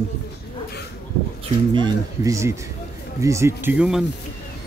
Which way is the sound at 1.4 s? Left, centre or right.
Centre.